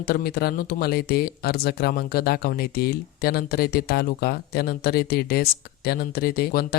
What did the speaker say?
तर मित्रांनो, तुम्हाला येथे अर्ज क्रमांक दाखवण्यात येईल. त्यानंतर येथे तालुका, त्यानंतर येथे डेस्क, त्यानंतर येथे कोणता.